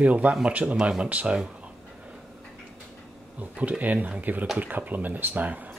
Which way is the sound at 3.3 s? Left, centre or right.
Right.